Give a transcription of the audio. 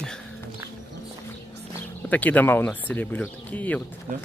Вот такие дома у нас в селе были. Вот такие вот. Да?